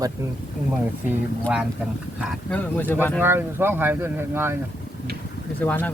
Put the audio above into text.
บิดมื้อสิหว่านจั่งขาด เออ มื้อสิหว่าน เฮ็ดง่าย สองไฮ่ต้นเฮ็ดง่ายนะ มื้อสิหว่านนะ